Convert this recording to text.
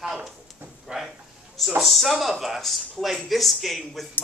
Powerful, right? So some of us play this game with